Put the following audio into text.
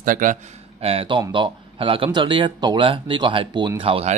咧多唔多？係啦，咁就呢一度咧，呢個係半球體。